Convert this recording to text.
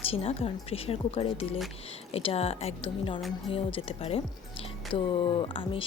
না, কারণ প্রেশার কুকারে দিলে এটা একদমই নরম হয়েও যেতে পারে। তো আমি